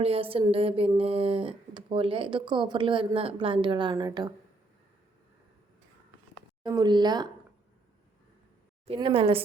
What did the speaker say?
ഉണ്ട്. പിന്നെ ഇതുപോലെ ഇതൊക്കെ ഓഫറിൽ വരുന്ന പ്ലാന്റുകളാണ് കേട്ടോ. മുല്ല, പിന്നെ മെലസ്.